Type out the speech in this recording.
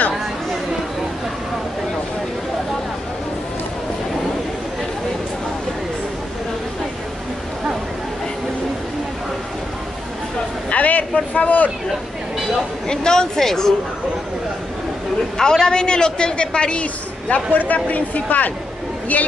A ver, por favor. Entonces, ahora ven el Hotel de París, la puerta principal. Y el